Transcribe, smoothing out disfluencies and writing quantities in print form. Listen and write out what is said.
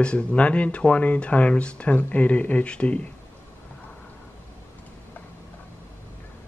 This is 1920 times 1080 HD.